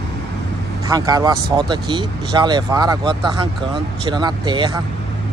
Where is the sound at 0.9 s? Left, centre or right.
Centre.